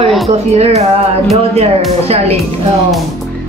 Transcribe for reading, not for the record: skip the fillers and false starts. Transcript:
Of your daughter, Sally. Oh.